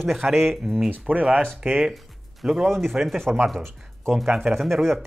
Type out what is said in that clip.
Os dejaré mis pruebas, que lo he probado en diferentes formatos, con cancelación de ruido activo.